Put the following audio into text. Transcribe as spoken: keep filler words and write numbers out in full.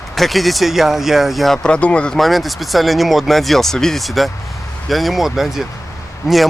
Как видите, я, я, я продумал этот момент и специально не модно оделся. Видите, да? Я не модно одет. Не.